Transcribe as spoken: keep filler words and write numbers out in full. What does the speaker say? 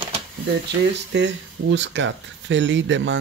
Deci este uscat, felii de